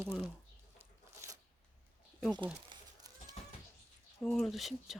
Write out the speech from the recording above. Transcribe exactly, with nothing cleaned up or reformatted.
요걸로. 요거. 요걸로도 심죠.